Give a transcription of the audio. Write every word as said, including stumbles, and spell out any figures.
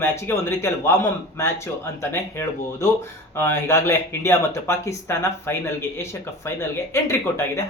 ಮ್ಯಾಚ್ಗೆ ಒಂದು ರೀತಿಯಲ್ಲಿ warm up match ಅಂತಾನೆ ಹೇಳ್ಬೋದು. ಆ, ಈಗಾಗಲೇ ಇಂಡಿಯಾ ಮತ್ತು ಪಾಕಿಸ್ತಾನ ಫೈನಲ್ಗೆ, ಏಷ್ಯಾ ಕಪ್ ಫೈನಲ್ಗೆ ಎಂಟ್ರಿ ಕೊಟ್ಟಾಗಿದೆ.